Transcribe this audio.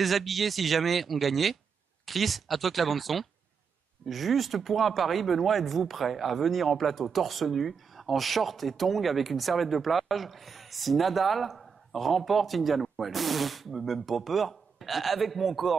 Déshabiller si jamais on gagnait. Chris, à toi que la bande son. Juste pour un pari, Benoît, êtes-vous prêt à venir en plateau torse nu, en short et tongs avec une serviette de plage, si Nadal remporte Indian Wells? Mais même pas peur. Avec mon corps.